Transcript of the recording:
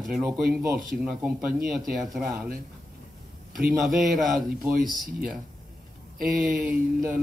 Lo coinvolse in una compagnia teatrale, Primavera di Poesia, e il